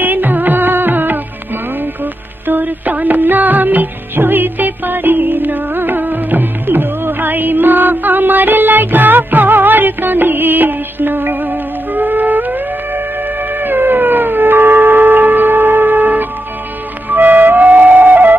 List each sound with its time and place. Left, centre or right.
0.0 s music: right
2.4 s music: right
13.6 s howl: right
17.1 s flute: right